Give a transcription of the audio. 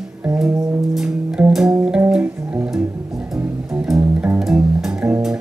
(no speech)